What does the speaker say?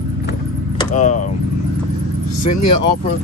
Sent me an offer.